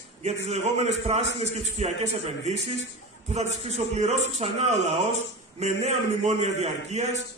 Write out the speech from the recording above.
Για τις λεγόμενες πράσινες και ψηφιακές επενδύσεις που θα τις χρυσοπληρώσει ξανά ο λαός με νέα μνημόνια διαρκείας.